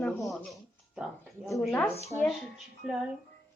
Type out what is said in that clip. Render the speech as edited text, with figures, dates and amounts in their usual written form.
На голову. Так, я І у вже нас є Саші чіпляю.